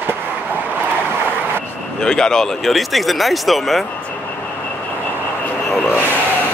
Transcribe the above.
Yo, we got all of, yo, these things are nice though, man. Hold on.